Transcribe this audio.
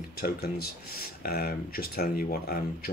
tokens, just telling you what I'm